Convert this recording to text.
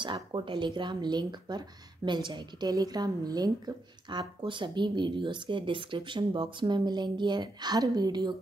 आपको Telegram link पर मिल जाएगी। टेलीग्राम लिंक आपको सभी वीडियोस के डिस्क्रिप्शन बॉक्स में मिलेंगी। हर वीडियो।